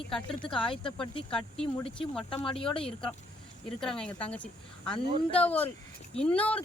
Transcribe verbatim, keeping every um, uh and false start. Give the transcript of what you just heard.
கட்டுறதுக்கு ஆயத்தப்படுத்தி கட்டி முடித்து மொட்டை மாடியோடு இருக்கிறோம் இருக்கிறாங்க எங்கள் தங்கச்சி. அந்த ஒரு இன்னொரு.